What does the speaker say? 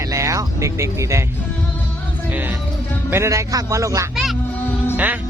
แล้วเด็กๆ นี่ได้ เป็นอะไร คักบ่ลูกละ ฮะ?